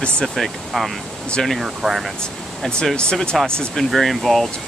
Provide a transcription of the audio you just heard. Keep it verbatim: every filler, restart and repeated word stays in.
Specific um, zoning requirements. And so Civitas has been very involved.